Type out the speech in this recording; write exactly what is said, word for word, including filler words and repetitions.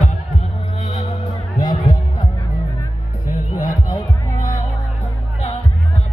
เพื่อพวกเจ้า เชิญเลือกเอา